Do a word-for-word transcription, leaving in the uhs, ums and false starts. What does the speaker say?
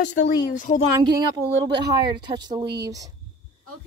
Touch the leaves. Hold on, I'm getting up a little bit higher to touch the leaves. Okay.